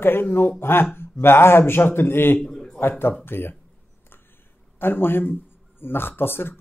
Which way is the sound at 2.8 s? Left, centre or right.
Left.